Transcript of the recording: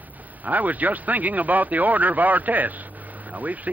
I was just thinking about the order of our tests. Now, we've seen.